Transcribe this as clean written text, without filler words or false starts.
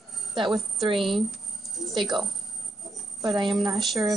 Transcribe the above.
That with 3 they go. But I am not sure.